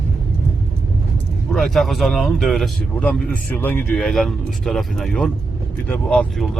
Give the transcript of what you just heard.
Burayı Takozana'nın devresi. Buradan bir üst yoldan gidiyor. Yaylanın üst tarafına yol. Bir de bu alt yoldan.